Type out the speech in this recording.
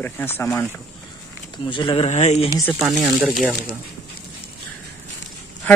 रखे हैं सामान को, तो मुझे लग रहा है यहीं से पानी अंदर गया होगा।